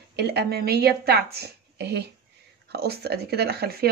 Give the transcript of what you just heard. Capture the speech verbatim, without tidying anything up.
الامامية بتاعتي اهي. هقص ادي كده الخلفية.